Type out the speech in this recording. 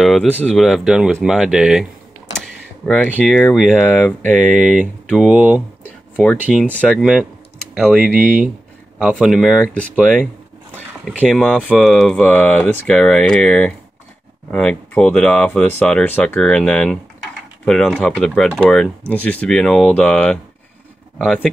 So this is what I've done with my day. Right here we have a dual 14 segment LED alphanumeric display. It came off of this guy right here. I pulled it off with a solder sucker and then put it on top of the breadboard. This used to be an old, I think